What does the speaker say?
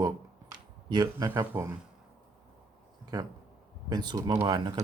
วก เยอะนะครับผม ครับ เป็นสูตรเมื่อวานนะครับ